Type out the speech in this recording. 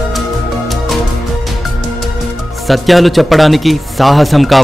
సత్యాలు చెప్పడానికి సాహసం కావాలి.